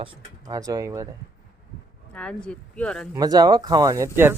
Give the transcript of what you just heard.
હા, જો એ બધા. અંજીર, પ્યોર અંજીર. મજા આવે ખાવાની અત્યારે.